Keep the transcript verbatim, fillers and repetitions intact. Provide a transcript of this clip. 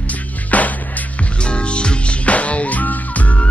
We gon' sip some more.